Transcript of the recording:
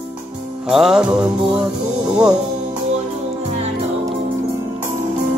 Hà Nội mùa thu, đúng rồi.